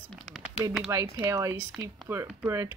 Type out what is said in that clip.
Baby wipe है और इसकी प्रोडक्ट।